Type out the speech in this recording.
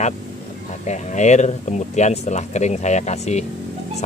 Pakai air, kemudian setelah kering saya kasih.